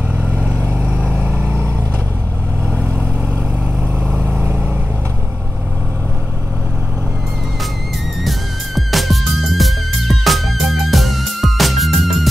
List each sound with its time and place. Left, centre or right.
0.7 s vehicle: centre
4.2 s vehicle: centre
8.2 s music: centre